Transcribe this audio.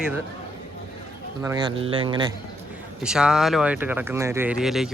ഇത് എന്നിറങ്ങി നല്ല ഇങ്ങനെ വിശാലമായിട്ട് കിടക്കുന്ന ഒരു ഏരിയയിലേക്ക്.